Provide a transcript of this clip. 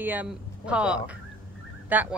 Park. That one.